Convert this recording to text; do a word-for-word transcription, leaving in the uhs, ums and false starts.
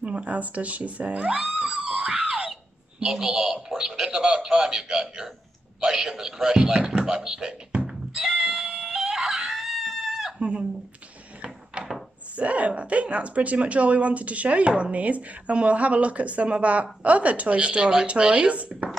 What else does she say? Local law enforcement, it's about time you got here. My ship has crash landed here by mistake. So I think that's pretty much all we wanted to show you on these, and we'll have a look at some of our other Toy Story toys.